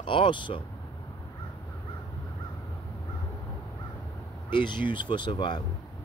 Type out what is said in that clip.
Also is used for survival.